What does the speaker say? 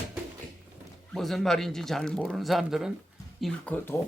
무슨 말인지 잘 모르는 사람들은 그